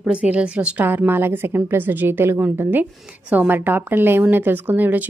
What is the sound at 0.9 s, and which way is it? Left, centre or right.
Speech, right.